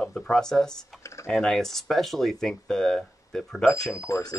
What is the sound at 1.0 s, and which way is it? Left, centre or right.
Computer keyboard, left.